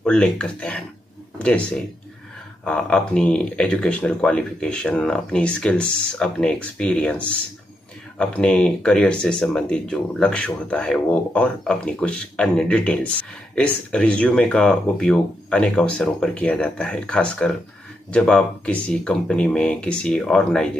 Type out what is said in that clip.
उल्लेख करते हैं, जैसे अपनी एजुकेशनल क्वालिफिकेशन, अपनी स्किल्स, अपने एक्सपीरियंस, अपने करियर से संबंधित जो लक्ष्य होता है वो, और अपनी कुछ अन्य डिटेल्स। इस रिज्यूमे का उपयोग अनेक अवसरों पर किया जाता है, खासकर जब आप किसी कंपनी में, किसी ऑर्गेनाइजेशन।